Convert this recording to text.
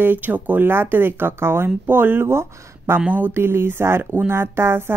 De chocolate de cacao en polvo. Vamos a utilizar una taza.